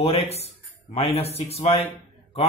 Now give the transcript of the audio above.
4x minus 6y.